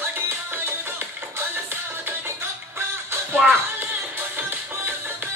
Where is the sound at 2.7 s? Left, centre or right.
Right.